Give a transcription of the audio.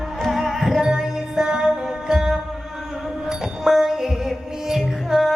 ใครสร้างกรรม ไม่มีค่า